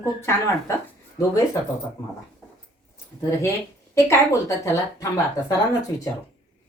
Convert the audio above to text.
खूप छान वाटतं. दोघंही सतवतात मला. तर हे हे काय बोलतात त्याला? थांबा, आता सरांनाच विचारू.